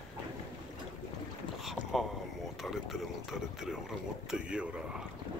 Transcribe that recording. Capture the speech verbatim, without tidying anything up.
はあ、もう垂れてるもう垂れてる。ほら、持っていけよ、ほら。